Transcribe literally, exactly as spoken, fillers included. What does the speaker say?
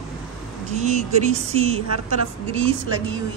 घी greasy, हर तरफ Greece लगी हुई।